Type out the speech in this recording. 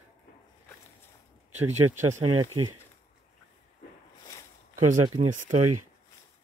Czy gdzie czasem jaki kozak nie stoi.